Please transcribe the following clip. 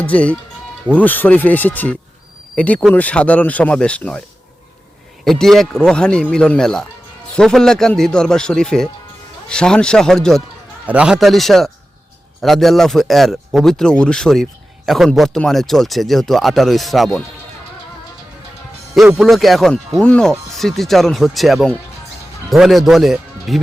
যেই উরুস শরীফে এসেছি, এটি কোনো সাধারণ সমাবেশ নয়, এটি এক রোহানি মিলন মেলা। সফুল্লাকান্দি দরবার শরীফে শাহানশাহ হরজত রাহাত আলী শাহ রাদিয়াল্লাহু এর পবিত্র উরুস শরীফ এখন বর্তমানে চলছে, যেহেতু 18ই শ্রাবণ। এ উপলক্ষে এখন পূর্ণ স্মৃতিচারণ হচ্ছে এবং দলে দলে।